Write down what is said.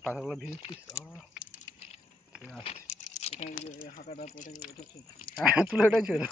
পাতাগুলো ভিজছিস। হ্যাঁ, তুলে ওটাই ছিল।